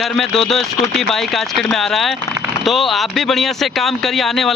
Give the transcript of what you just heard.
घर में दो दो स्कूटी बाइक आज के में आ रहा है। तो आप भी बढ़िया से काम करिए, आने वाला।